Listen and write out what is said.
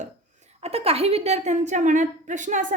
आता काही विद्यार्थ्यांच्या मनात प्रश्न असा.